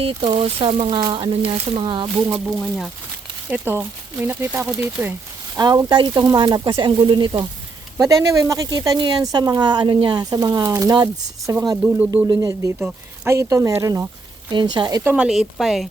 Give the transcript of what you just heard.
Dito sa mga ano niya, sa mga bunga-bunga niya. Ito, may nakita ako dito eh. Ah, huwag tayo dito humanap kasi ang gulo nito. But anyway, makikita niyo yan sa mga ano niya, sa mga nodes, sa mga dulo-dulo niya dito. Ay, ito meron, no. Ayan siya. Ito maliit pa eh.